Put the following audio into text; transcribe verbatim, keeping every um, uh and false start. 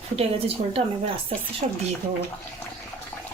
ফুটে গেছে ঝোলটা, আমি এবার আস্তে আস্তে সব দিয়ে দেবো।